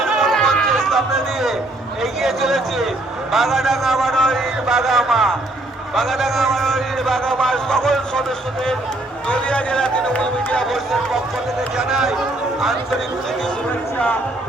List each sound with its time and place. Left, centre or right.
0.2 s music: centre
2.0 s a man's voice: centre
4.6 s a man's voice: centre
9.2 s speech: centre
11.8 s speech: centre